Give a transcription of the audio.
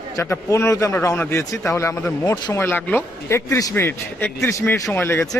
4টা 15-তে আমরা রওনা দিয়েছি, তাহলে আমাদের মোট সময় লাগলো 31 মিনিট, 31 মিনিট সময় লেগেছে।